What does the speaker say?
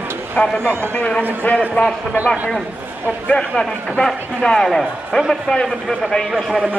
Gaat er nog proberen om de derde plaats te bemachtigen. Op weg naar die kwartfinale. 125 en Joshua de.